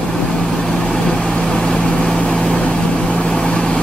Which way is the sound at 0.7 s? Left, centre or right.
Centre.